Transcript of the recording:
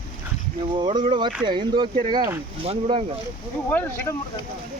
ನೀವು ಹೊಡೆದು ಬಿಡು, ಮತ್ತೆ ಹಿಂದೆ ಹೋಗ್ತೀರಾಗ ಬಂದ್ಬಿಡು ಹಂಗ. ನೀವು ಹೋದ್ರೆ ಸಿಗಲ್.